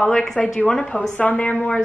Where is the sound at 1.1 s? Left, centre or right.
Left.